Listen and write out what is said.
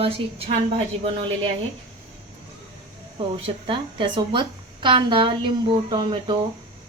अशी छान भाजी बनवलेली आहे, पाहू शकता. त्यासोबत कांदा, लिंबू, टोमॅटो.